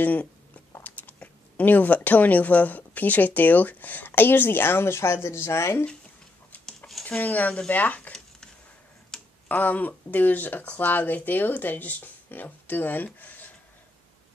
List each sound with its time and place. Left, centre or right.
0.0 s speech: left
7.1 s speech: left
9.1 s tick-tock: centre
9.5 s speech: left